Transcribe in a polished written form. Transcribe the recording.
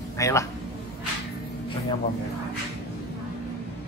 没了。정리 한번 해요.